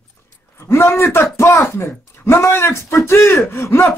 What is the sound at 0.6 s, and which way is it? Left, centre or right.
Speech, left.